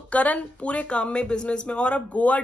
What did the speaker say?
करण पूरे काम में, बिजनेस में, और अब गोवा।